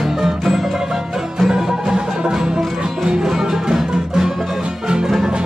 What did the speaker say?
(no speech)